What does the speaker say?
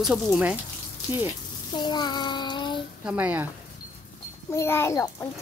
สบู่ไหมพี่ ไม่ได้ ทำไมอ่ะ ไม่ได้หรอกมัน